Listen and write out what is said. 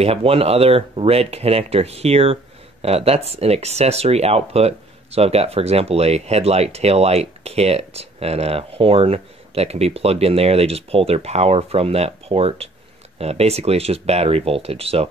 We have one other red connector here. That's an accessory output. So I've got, for example, a headlight, taillight kit and a horn that can be plugged in there. They just pull their power from that port. Basically, it's just battery voltage. So